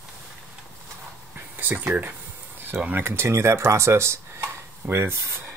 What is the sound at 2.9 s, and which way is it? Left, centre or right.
Speech, right.